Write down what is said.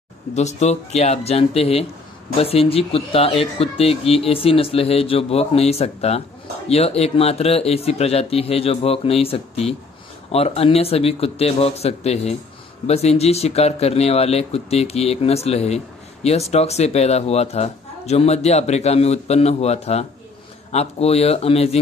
दोस्तों, क्या आप जानते हैं बसेंजी कुत्ता एक कुत्ते की ऐसी नस्ल है जो भौंक नहीं सकता। यह एकमात्र ऐसी प्रजाति है जो भौंक नहीं सकती और अन्य सभी कुत्ते भौंक सकते हैं। बसेंजी शिकार करने वाले कुत्ते की एक नस्ल है। यह स्टॉक से पैदा हुआ था जो मध्य अफ्रीका में उत्पन्न हुआ था। आपको यह अमेजिंग।